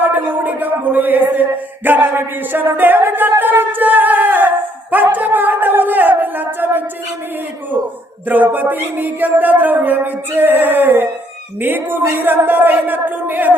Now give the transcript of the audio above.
ఊడి గంబులు వేసే ఘన విభీషణుడేమి కట్టరిచ్చే, పంచపాండవులేమి లంచమిచ్చి నీకు, ద్రౌపది నీకెంత ద్రవ్యమిచ్చే, నీకు వీరందరైనట్లు నేను.